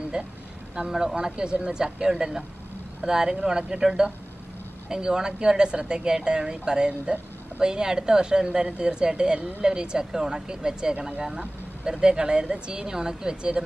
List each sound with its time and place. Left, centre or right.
0.1 s a woman's voice: right